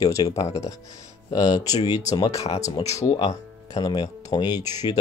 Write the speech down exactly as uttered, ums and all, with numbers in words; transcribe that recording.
有这个 bug 的。呃，至于怎么卡怎么出啊，看到没有？同一区的。